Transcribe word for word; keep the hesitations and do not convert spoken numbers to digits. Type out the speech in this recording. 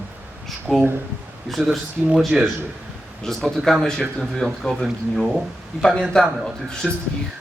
Szkół i przede wszystkim młodzieży, że spotykamy się w tym wyjątkowym dniu i pamiętamy o tych wszystkich.